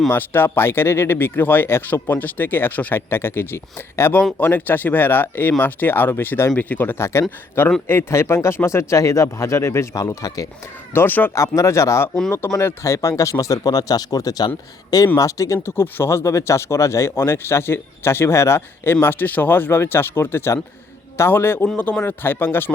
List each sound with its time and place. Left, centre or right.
0.1 s speech: left
7.0 s speech: left
10.2 s speech: left
10.9 s speech: left
11.3 s speech: left
15.2 s speech: left
15.7 s speech: left
19.0 s speech: left
21.8 s speech: left